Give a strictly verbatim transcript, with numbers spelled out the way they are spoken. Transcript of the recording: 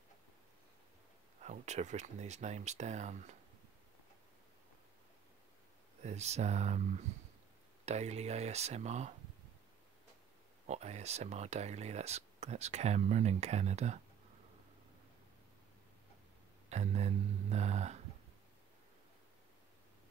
I ought to have written these names down. There's um, Daily A S M R or A S M R Daily. That's that's Cameron in Canada. And then uh,